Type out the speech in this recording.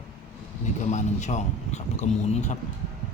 นี่ก็มาหนึ่งช่องครับแล้วก็หมุนครับ